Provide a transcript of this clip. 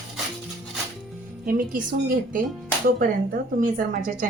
हे मी किसून घेते. तोपर्यंत तुम्ही जर माझ्या